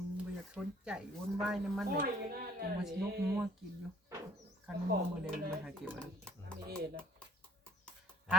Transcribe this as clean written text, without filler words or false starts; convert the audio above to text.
บ่อยากสนใจวุ่นวายนำมันเลย จึงว่าสิลกงัวกินอยู่ คันมันมื้อใดไปหาเก็บเอาเด้อ